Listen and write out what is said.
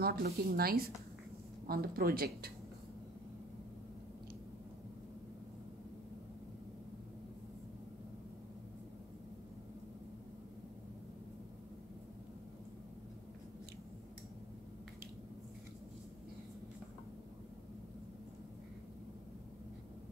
Not looking nice on the project.